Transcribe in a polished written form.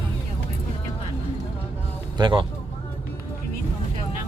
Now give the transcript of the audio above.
ได้ก่อน ที่มีสองแถวนั่ง